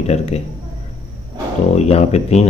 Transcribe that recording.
Metre के। तो यहाँ पे 3।